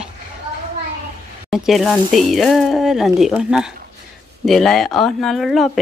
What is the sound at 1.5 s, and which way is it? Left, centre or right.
Speech, centre.